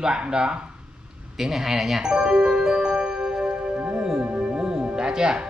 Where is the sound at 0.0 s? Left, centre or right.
Centre.